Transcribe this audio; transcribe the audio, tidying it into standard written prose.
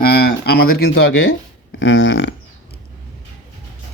আমাদের কিন্তু আগে।